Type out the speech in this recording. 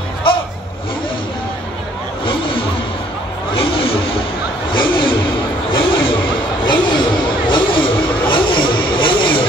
Up.